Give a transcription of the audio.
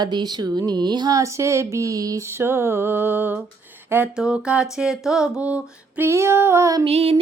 শুনি হাসে বিশ্ব, এত কাছে তবু প্রিয় আমি।